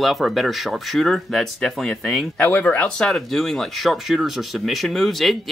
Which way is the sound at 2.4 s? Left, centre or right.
Left.